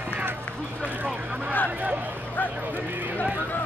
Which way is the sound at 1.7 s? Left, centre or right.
Right.